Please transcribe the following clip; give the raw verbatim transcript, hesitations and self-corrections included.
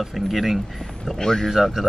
And getting the orders out, 'cause